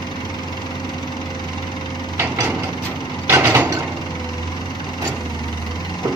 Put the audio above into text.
(no speech)